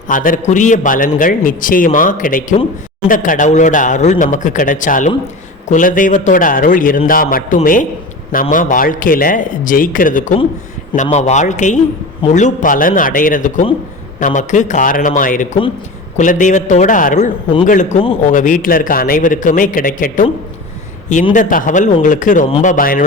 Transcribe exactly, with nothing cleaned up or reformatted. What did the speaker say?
அதற்குரிய பலன்கள் நிச்சயமாக கிடைக்கும். இந்த கடவுளோட அருள் நமக்கு கிடைச்சாலும் குலதெய்வத்தோட அருள் இருந்தால் மட்டுமே நம்ம வாழ்க்கையில் ஜெயிக்கிறதுக்கும் நம்ம வாழ்க்கை முழு பலன் அடையிறதுக்கும் நமக்கு காரணமாக இருக்கும். குலதெய்வத்தோட அருள் உங்களுக்கும் உங்கள் வீட்டில் இருக்க அனைவருக்குமே கிடைக்கட்டும். இந்த தகவல் உங்களுக்கு ரொம்ப பயனுள்ள.